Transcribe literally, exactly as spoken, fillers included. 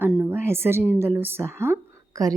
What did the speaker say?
ಅನ್ನುವ ಹೆಸರಿನಿಂದಲೂ ಸಹ ಕರಿ.